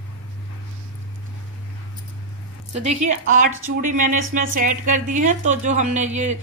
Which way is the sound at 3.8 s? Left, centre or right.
Right.